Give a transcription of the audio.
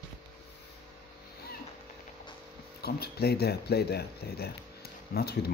Come to play there, play there, play there. Not with.